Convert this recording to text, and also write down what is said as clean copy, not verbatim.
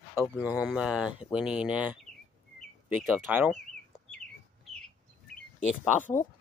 Oklahoma winning a Big 12 title? It's possible.